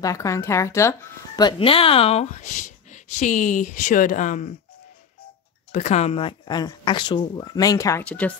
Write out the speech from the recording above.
Background character, but now she should become like an actual main character, just